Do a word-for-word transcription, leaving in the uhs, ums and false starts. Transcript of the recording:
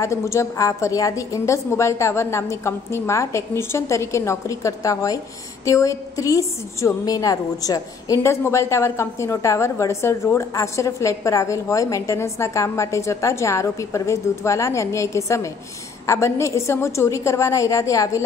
મુજબ આ ફરિયાદી Indus mobile tower નામની કંપનીમાં ટેકનિશિયન તરીકે નોકરી કરતા હોય. તેઓએ ત્રીસ મેના રોજ Indus mobile tower કંપનીનો ટાવર વડસર રોડ આશ્રય ફ્લેટ પર આવેલ હોય મેન્ટેનન્સના કામ માટે જતા, જ્યાં આરોપી પરવેઝ દૂધવાલા અને અન્ય એક સમયે આ બંને ઇસમો ચોરી કરવાના ઈરાદે આવેલા.